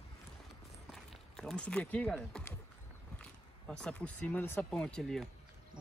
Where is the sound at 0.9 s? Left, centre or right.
Centre.